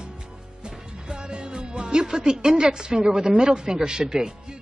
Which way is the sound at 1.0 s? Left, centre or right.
Right.